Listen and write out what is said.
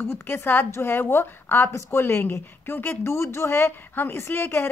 दूध के साथ जो है वो आप इसको लेंगे, क्योंकि दूध जो है हम इसलिए कह